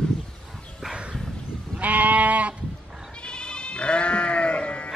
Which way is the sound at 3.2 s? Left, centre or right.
Left.